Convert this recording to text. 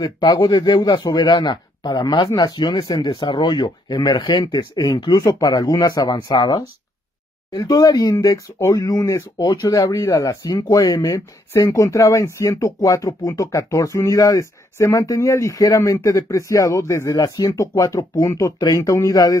De pago de deuda soberana para más naciones en desarrollo, emergentes e incluso para algunas avanzadas? El dólar index hoy lunes 8 de abril a las 5 a.m. se encontraba en 104.14 unidades. Se mantenía ligeramente depreciado desde las 104.30 unidades.